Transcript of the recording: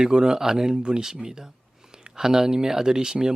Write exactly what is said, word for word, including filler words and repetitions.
알고는 아는 분이십니다. 하나님의 아들이시며.